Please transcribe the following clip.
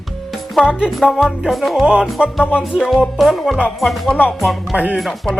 Bakit naman ganoon? Ba't naman si Otol? Wala man, wala pa, mahina pala.